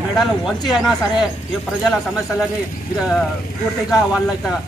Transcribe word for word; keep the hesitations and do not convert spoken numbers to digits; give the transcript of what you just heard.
మెడలు వంచి అయినా సరే ఈ ప్రజల సమస్యలని పూర్తిగా వాళ్ళ యొక్క.